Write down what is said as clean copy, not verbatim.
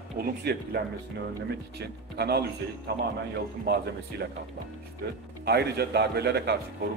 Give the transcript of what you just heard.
Olumsuz etkilenmesini önlemek için kanal yüzeyi tamamen yalıtım malzemesiyle kaplanmıştır. Ayrıca darbelere karşı koruma